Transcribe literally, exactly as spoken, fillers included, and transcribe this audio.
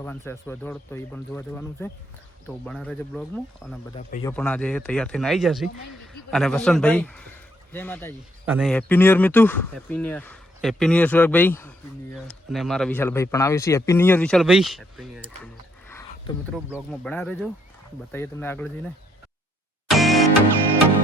જવાનું છે અશ્વદોડ, તો એ પણ જોવા જવાનું છે. તો બના રહેજો બ્લોગમાં. અને બધા ભાઈઓ પણ આજે તૈયાર થઈને આવી જશે. અને વસંતભાઈ. જય માતાજી. અને happy new year Mitu. Happy new year. Happy new year Suragbhai. અને અમારા વિશાલભાઈ પણ આવે છે. Happy new year વિશાલભાઈ. Happy new year, happy new. તો મિત્રો, બ્લોગમાં બના રહેજો, બતાવીએ તમને આગળ જઈને.